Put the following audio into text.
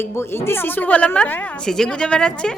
দেখবো এই যে শিশু ভোলানাথ সেজে গুজে বেড়াচ্ছে।